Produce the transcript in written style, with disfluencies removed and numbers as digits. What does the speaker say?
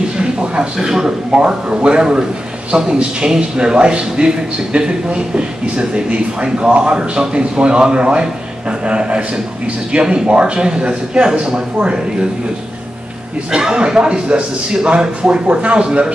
These people have some sort of mark or whatever, something's changed in their life significantly. He says they find God or something's going on in their life. And I said, he says, do you have any marks or anything? I said, yeah, this on my forehead. He said, oh my God, he said, that's the seal, 144,000 that are